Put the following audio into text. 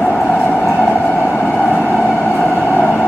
(no speech)